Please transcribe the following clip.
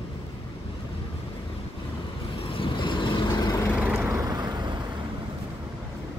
(no speech)